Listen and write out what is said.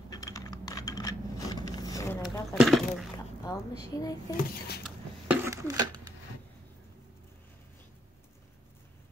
And I got that from the Gumball machine, I think.